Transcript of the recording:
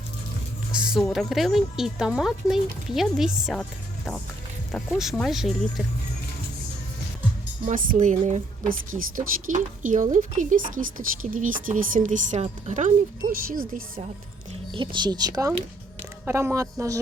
40 гривень і томатний 50. Так, також майже літр. Маслини без кісточки і оливки без кісточки 280 грамів по 60. Гірчичка ароматна.